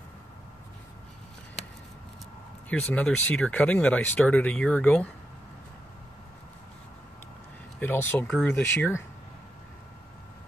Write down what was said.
Here's another cedar cutting that I started a year ago. It also grew this year.